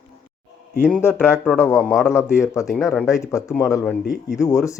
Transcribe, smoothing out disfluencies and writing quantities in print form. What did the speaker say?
இந்த டிராக்டரோட model of the year பார்த்தீங்கன்னா 2010 மாடல் வண்டி. இது ஒரு.